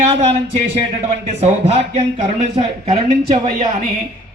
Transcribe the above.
కన్యాదానం చేసేటటువంటి సౌభాగ్యం కరుణించవయ్యా అని.